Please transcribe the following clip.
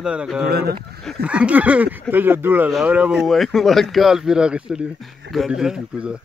تشه دوړه ده، اوره به ووایو. مړه کال پرې راغستلي، دا ډیلیټ مې کړو.